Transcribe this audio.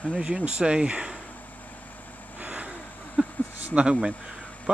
And as you can see, snowmen.